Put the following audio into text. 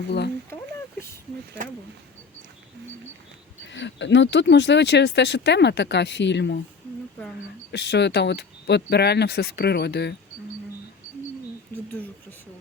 Була. Ну, та вона якось не треба. Ну тут, можливо, через те, що тема така фільму, Напевно. що там от реально все з природою. Угу. Тут дуже красиво.